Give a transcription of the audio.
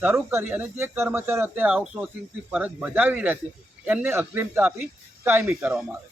શરૂ કરી અને જે કર્મચારીઓ અત્યારે આઉટસોર્સિંગથી ફરજ બજાવી રહ્યા છે એમને અગ્રિમતા આપી કાયમી કરવામાં આવે.